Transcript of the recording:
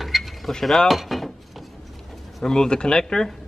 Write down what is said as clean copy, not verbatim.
Push it out, remove the connector.